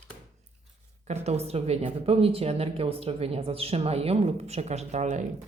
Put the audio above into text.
Karta uzdrowienia. Wypełni Cię energia uzdrowienia. Zatrzymaj ją lub przekaż dalej.